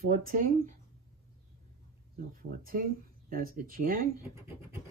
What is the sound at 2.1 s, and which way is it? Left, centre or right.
Speech, right.